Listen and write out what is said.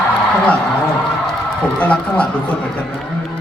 ข้างหลังนะผมก็รักข้างหลังทุกคนเหมือนกันนะ